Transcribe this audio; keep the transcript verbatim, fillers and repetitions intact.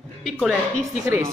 Piccoli artisti crescono.